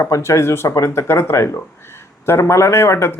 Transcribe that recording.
45 दिवसापर्यंत करत राहिलो तर मला नाही वाटत.